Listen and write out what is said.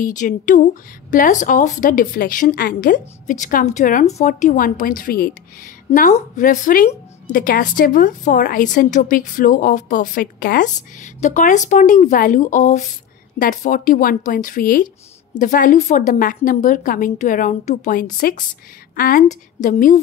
Region 2 plus of the deflection angle, which come to around 41.38. Now referring the gas table for isentropic flow of perfect gas, the corresponding value of that 41.38, the value for the Mach number coming to around 2.6, and the mu